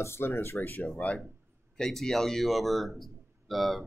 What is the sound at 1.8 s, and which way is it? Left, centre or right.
A man's voice, centre.